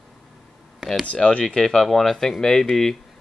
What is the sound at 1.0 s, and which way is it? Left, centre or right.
Speech, left.